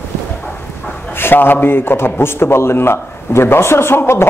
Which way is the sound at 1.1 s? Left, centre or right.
Left.